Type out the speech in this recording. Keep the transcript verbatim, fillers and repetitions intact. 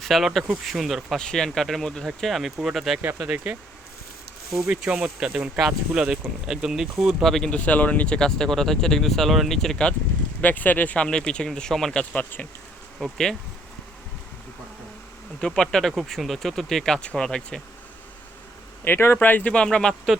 স্যালোয়ারটা খুব সুন্দর, ফার্সিয়ান কাটের মধ্যে থাকছে। আমি পুরোটা দেখে আপনাদেরকে, খুবই চমৎকার। দেখুন কাজগুলো দেখুন, একদম নিখুঁতভাবে কিন্তু স্যালোয়ারের নিচে কাজটা করা থাকছে। এটা কিন্তু স্যালোয়ারের নিচের কাজ, ব্যাক সাইডের সামনে পিছিয়ে কিন্তু সমান কাজ পাচ্ছেন। ওকে, দোপাট্টাটা খুব সুন্দর, চতুর্দিকে কাজ করা থাকছে। এটারও প্রাইস দিব আমরা মাত্র।